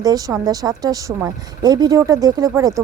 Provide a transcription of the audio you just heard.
সন্ধ্যা 7টার সময়। এই ভিডিওটা দেখলে পরে।